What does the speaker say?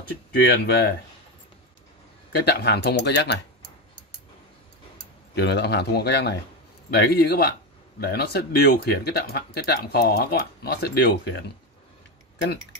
Truyền về cái trạm hàn thông qua cái jack này, truyền về trạm hàn thông qua cái jack này để cái gì các bạn? Để nó sẽ điều khiển cái trạm khò các bạn, nó sẽ điều khiển cái.